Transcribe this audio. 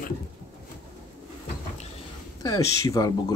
Też siwa albo